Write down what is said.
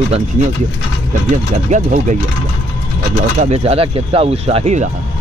वंशियों की तबीयत गदगद हो गई है और लड़का बेचारा कितना उत्साही रहा।